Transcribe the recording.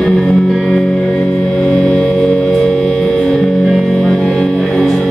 (no speech)